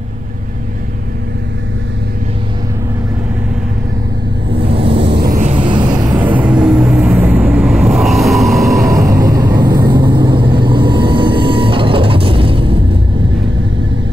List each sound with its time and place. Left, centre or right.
4.6 s vehicle: centre
5.1 s vehicle: right; by 8.8 s centre
8.8 s vehicle: centre